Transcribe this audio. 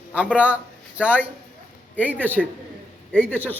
আমরা চাই এই দেশের।